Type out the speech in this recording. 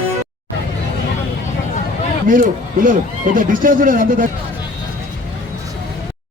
మీరు పిల్లలు కొంచెం డిస్టెన్స్ ఉండండి అంతే.